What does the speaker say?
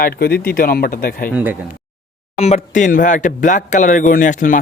Side করে দিই, তৃতীয় নম্বরটা দেখাই। দেখেন। নাম্বার 3 ভাই একটা ব্ল্যাক কালারের গরু নিয়ে আসলেন।